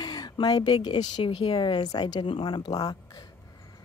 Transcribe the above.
My big issue here is I didn't want to block.